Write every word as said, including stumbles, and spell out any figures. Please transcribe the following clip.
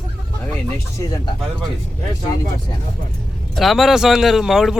అవి next season. Ramarao స్వామి గారు మామిడి.